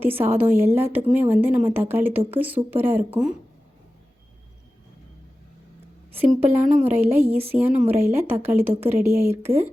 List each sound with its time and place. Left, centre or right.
0.0 s speech: centre
6.1 s speech: centre